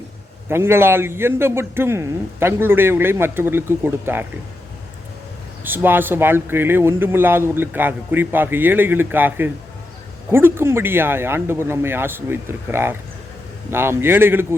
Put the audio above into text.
தங்களால் இயன்ற மட்டும் தங்களுடையவர்களை மற்றவர்களுக்கு கொடுத்தார்கள். விசுவாச வாழ்க்கையிலே ஒன்றுமில்லாதவர்களுக்காக, குறிப்பாக ஏழைகளுக்காக கொடுக்கும்படியாய் ஆண்டவர் நம்மை ஆசீர்வதித்திருக்கிறார். நாம் ஏழைகளுக்கு